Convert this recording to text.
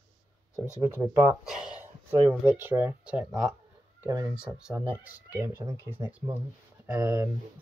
So it's good to be back. 3-1 victory, take that. Going into our next game, which I think is next month.